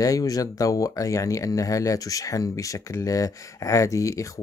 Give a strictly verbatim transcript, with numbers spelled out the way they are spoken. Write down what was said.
لا يوجد ضوء، يعني أنها لا تشحن بشكل عادي.